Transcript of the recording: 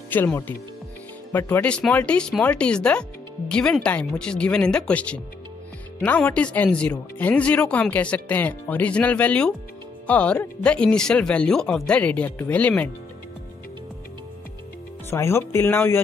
Actual motive. But what is small t? Small t is the given time which is given in the question. Now what is N0? N0 को हम कह सकते हैं original value or the initial value of the radioactive element. So I hope till now you are